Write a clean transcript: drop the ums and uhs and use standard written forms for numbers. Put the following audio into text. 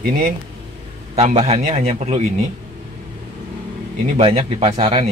Ini tambahannya hanya perlu ini. Ini banyak di pasaran.